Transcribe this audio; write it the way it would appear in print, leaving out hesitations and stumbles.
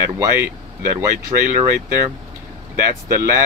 That white trailer right there, that's the lab.